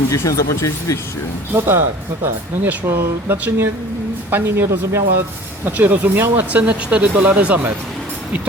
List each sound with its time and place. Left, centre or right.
0.1 s speech: left
1.5 s speech: right
5.6 s speech: right